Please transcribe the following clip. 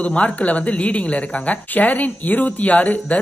மார்க்ல வந்து லீடிங்ல இருக்காங்க. ஷேரின் 26,